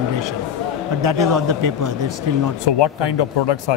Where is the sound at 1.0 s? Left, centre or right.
Right.